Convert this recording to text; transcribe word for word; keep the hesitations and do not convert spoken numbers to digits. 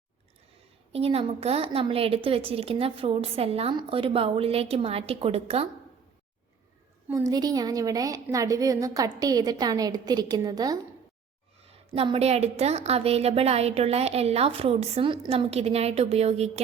ഇനി നമുക്ക് നമ്മൾ എടുത്തു വെച്ചിരിക്കുന്ന ഫ്രൂട്ട്സ് എല്ലാം ഒരു ബൗളിലേക്ക് മാറ്റി കൊടുക്കാം. മുന്തിരി ഞാനിവിടെ നടുവേ ഒന്ന് കട്ട് ചെയ്തിട്ടാണ് എടുത്തിരിക്കുന്നത്. നമ്മുടെ അടുത്ത് അവൈലബിൾ ആയിട്ടുള്ള എല്ലാ ഫ്രൂട്ട്സും നമുക്കിതിനായിട്ട് ഉപയോഗിക്കാം.